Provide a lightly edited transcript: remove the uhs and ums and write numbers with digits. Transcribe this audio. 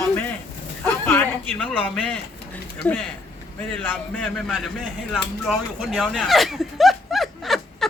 แม่ข้าวปลาไม่กินมั้งรอแม่เดี๋ยวแม่ไม่ได้ลำแม่ไม่มาเดี๋ยวแม่ให้ลำรออยู่คนเดียวเนี่ย